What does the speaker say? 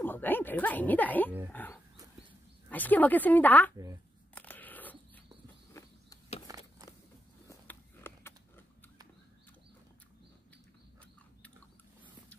뭐, 별거 아닙니다. 예. 맛있게 먹겠습니다. 예.